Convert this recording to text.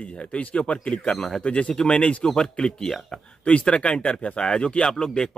है, तो इसके ऊपर क्लिक करना है। तो जैसे कि मैंने इसके ऊपर क्लिक किया तो इस तरह का इंटरफेस आया जो कि आप लोग देख।